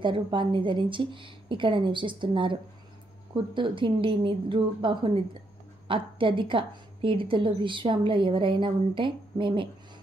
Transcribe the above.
రూపాన్ని ధరించి ఇక్కడ నివసిస్తున్నారు. కుత్తు తిండి నీరు బహు అత్యధిక పీడితులు విశ్వంలో ఎవరైనా ఉంటే మేమే.